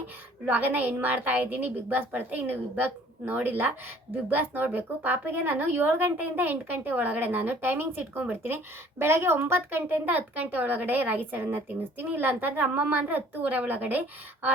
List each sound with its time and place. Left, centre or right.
0.4 s a woman's voice: right
9.9 s a woman's voice: right